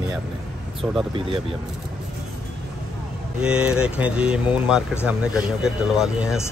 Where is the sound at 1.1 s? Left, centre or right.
Centre.